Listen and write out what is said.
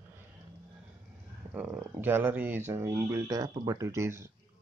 Gallery is an inbuilt app, but it is